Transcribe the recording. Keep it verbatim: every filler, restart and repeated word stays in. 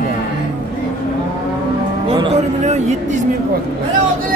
O'n to'rt million yetti yuz ming qoldi.